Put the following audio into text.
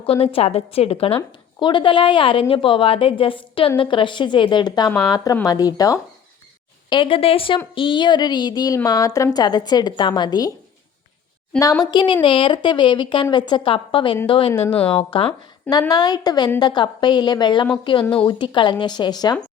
നമുക്കൊന്ന് ചതച്ചെടുക്കണം. കൂടുതലായി അരഞ്ഞു പോവാതെ ജസ്റ്റ് ഒന്ന് ക്രഷ് ചെയ്തെടുത്താൽ മാത്രം മതി കേട്ടോ. ഏകദേശം ഈ ഒരു രീതിയിൽ മാത്രം ചതച്ചെടുത്താൽ മതി. നമുക്കിനി നേരത്തെ വേവിക്കാൻ വെച്ച കപ്പ വെന്തോ എന്നൊന്ന് നോക്കാം. നന്നായിട്ട് വെന്ത കപ്പയിലെ വെള്ളമൊക്കെ ഒന്ന് ഊറ്റിക്കളഞ്ഞ ശേഷം.